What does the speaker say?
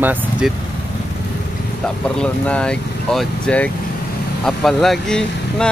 Masjid, tak perlu naik ojek, apalagi.